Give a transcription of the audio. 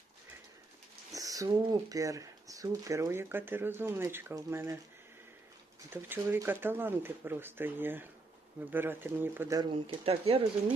Супер, супер. Ой, яка ти розумничка в мене. То в чоловіка таланти просто є. Вибирати мені подарунки. Так, я розумію.